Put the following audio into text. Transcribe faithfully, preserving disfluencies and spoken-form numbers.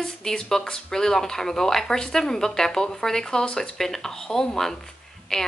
These books really long time ago. I purchased them from Book Depot before they closed, so it's been a whole month.